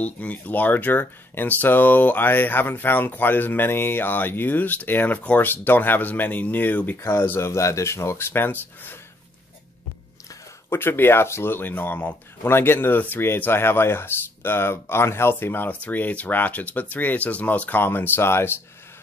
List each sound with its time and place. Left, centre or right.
0.0 s speech: centre
10.7 s speech: left